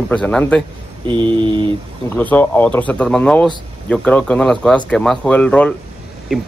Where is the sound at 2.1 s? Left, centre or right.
Centre.